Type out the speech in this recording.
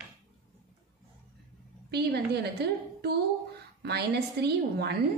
P வந்து என்னது? 2 -3 1.